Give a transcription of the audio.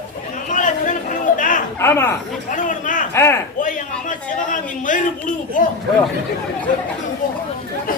எங்க அம்மால தானே பணம் கொடுத்தா? ஆமா. உனக்கு பணம் வேணுமா? ஆ. போய் எங்க அம்மா சிவகாமி மயிறு புடுங்கு போ. போ.